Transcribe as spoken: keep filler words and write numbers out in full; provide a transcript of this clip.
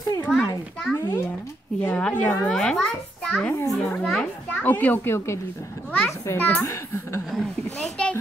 Tegen mij. Nee? Ja, ja, jawel. Ja, jawel. Oké, oké, oké, die. Spelen. Nee.